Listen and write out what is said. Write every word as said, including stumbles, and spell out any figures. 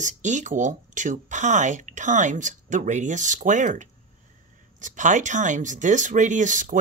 Equal to pi times the radius squared. It's pi times this radius squared.